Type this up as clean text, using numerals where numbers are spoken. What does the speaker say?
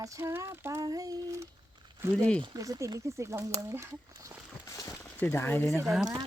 ช้าไป ดูดิ เดี๋ยวจะติดลิขสิทธิ์ลองเยอะไม่ได้ เสียดายเลยนะครับ เสียดายมาก